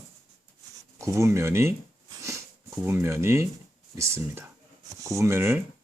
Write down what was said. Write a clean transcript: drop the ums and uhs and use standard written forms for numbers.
굽은 면이 있습니다. 굽은 면을.